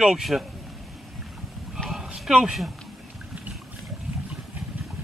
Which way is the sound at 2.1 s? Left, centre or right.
Centre.